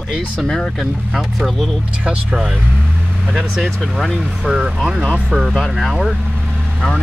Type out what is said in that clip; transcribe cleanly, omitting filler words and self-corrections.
Ace American out for a little test drive. I gotta say, it's been running for on and off for about an hour, hour and